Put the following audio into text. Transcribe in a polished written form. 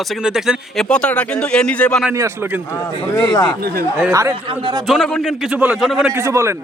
আছে কিন্তু দেখছেন এই পতাকাটা কিন্তু এ নিজে বানায় নিয়ে আসলো কিন্তু। আরে জনগণকে কিছু বলেন, জনগণের কিছু বলেন।